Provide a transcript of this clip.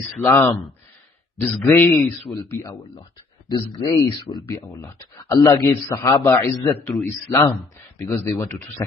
Islam, disgrace will be our lot. Disgrace will be our lot. Allah gave Sahaba izzat through Islam because they wanted to